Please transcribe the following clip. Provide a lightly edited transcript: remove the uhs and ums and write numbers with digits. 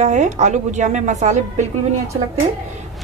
है। आलू भुजिया में मसाले बिल्कुल भी नहीं अच्छे लगते।